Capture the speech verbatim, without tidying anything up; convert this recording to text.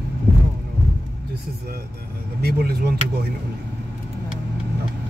No, no. This is uh, the, the people is want to go in only. No.